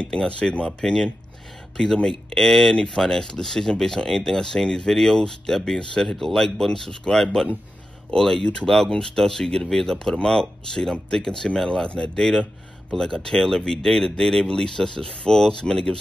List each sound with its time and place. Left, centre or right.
0.0 s a man's voice: centre